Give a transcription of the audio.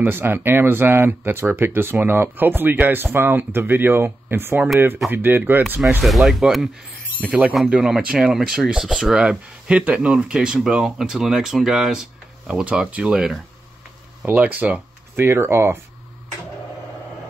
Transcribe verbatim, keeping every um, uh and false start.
This on Amazon. That's where I picked this one up. Hopefully you guys found the video informative. If you did, go ahead and smash that like button. And if you like what I'm doing on my channel, make sure you subscribe, hit that notification bell. Until the next one, guys, I will talk to you later. Alexa, theater off.